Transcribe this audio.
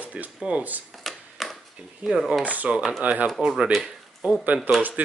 These bolts in here also, and I have already opened those.